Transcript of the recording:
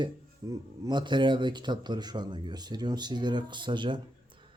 Materyal ve kitapları şu anda gösteriyorum sizlere kısaca.